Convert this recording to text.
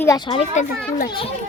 আরেকটা ফুল আছে।